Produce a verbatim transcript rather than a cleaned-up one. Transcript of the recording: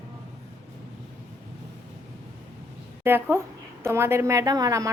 দেখো তোমাদের ম্যাডাম আর আমার।